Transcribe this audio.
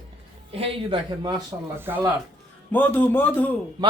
এই যে দেখেন মাশাআল্লাহ কালার, মধু মধু।